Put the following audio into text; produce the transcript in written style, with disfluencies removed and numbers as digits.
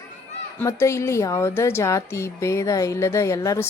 ಮತ್ತು ಇಲ್ಲಿ ಯಾವುದೇ ಜಾತಿ ಭೇದ ಇಲ್ಲದ ಎಲ್ಲರೂ.